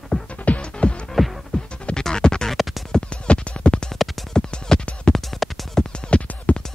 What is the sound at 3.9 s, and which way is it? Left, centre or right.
Music, centre.